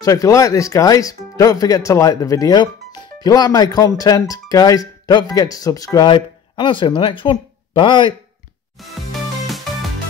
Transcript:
So if you like this, guys, don't forget to like the video. If you like my content, guys, don't forget to subscribe, and I'll see you in the next one. Bye.